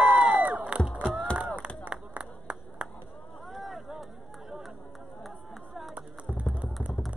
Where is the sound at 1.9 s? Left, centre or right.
Right.